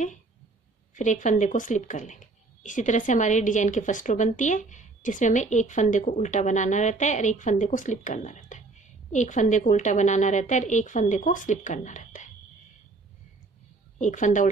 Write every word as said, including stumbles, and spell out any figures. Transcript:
फिर एक फंदे को स्लिप कर लेंगे। इसी तरह से हमारे डिजाइन की फर्स्ट रो बनती है, जिसमें हमें एक फंदे को उल्टा बनाना रहता है और एक फंदे को स्लिप करना रहता है, एक फंदे को उल्टा बनाना रहता है और एक फंदे को स्लिप करना रहता है। एक फंदा।